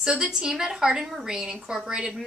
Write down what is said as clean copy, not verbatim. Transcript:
So the team at Hardin Marine incorporated